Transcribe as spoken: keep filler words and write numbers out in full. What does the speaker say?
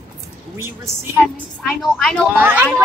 We received I know, I know, one. I know.